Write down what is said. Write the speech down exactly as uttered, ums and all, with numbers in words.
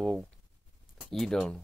Jídelnu.